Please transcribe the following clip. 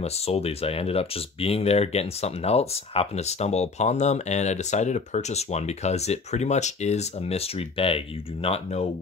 Souldies. I ended up just being there, getting something else, happened to stumble upon them, and I decided to purchase one because it pretty much is a mystery bag. You do not know